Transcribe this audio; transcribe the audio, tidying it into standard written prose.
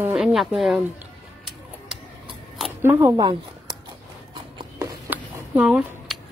Em nhập thì mắc hơn vàng. Ngon quá.